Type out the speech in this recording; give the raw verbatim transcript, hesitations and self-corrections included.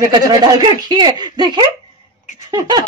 कचरा डाल कर रखी है, देखे।